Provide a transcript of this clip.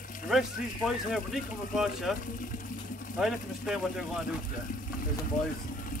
The rest of these boys here, when they come across you, I let them explain what they're going to do to you. Listen, boys.